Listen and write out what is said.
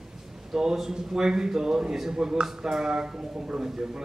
Todo es un juego y ese juego está como comprometido con